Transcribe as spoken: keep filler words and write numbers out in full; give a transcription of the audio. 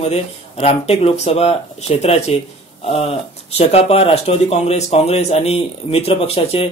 मध्ये रामटेक लोकसभा क्षेत्राचे अ, शेकापा, राष्ट्रवादी काँग्रेस, काँग्रेस आणि मित्र पक्षाचे.